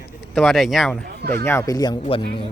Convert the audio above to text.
แต่ว่าได้เง่าวนะได้เง่าวไปเลี้ยงอ้วน